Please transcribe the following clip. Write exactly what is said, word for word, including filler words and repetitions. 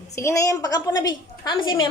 Sige na yan, pagampo na bi. Ha, si.